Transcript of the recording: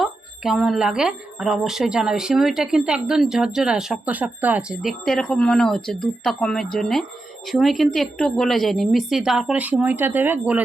কেমন লাগে আর অবশ্যই জানাবে। সিমুইটা কিন্তু একদম ঝরঝরা শক্ত শক্ত আছে, দেখতে এরকম মনে হচ্ছে দুধটা কমের জন্যে। সিমুই কিন্তু একটু গলে যায়নি, মিষ্টি দাঁড় করে সিমুইটা দেবে গলে।